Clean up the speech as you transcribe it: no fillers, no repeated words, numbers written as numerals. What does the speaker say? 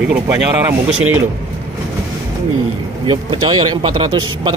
Iku lho banyak orang-orang bungkus ini lho. Wih, ya percaya rek 400.